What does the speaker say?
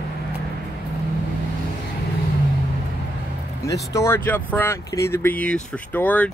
And this storage up front can either be used for storage.